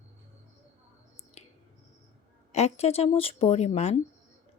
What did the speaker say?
1 চা চামচ পরিমাণ।